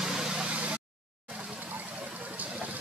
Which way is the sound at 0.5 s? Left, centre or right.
Right.